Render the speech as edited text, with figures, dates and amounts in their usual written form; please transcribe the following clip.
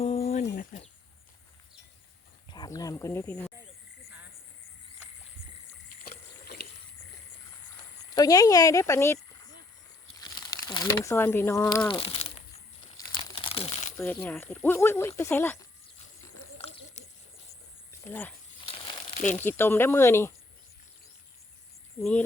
นนะคะ ขามน้ำกันด้วยพี่น้อง ตัวใหญ่ๆได้ปะนิด หาแมงซ้อนพี่น้อง นี่เปิดหญ้าขึ้นอุ้ยอุ้ยอุ้ยไปใส่ละ ไปใส่ละ เล่นขี้ตมได้มือนี่ นี่